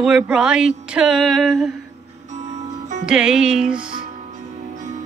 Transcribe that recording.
Were brighter days.